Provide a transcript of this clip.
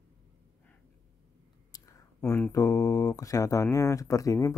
Untuk kesehatannya seperti ini.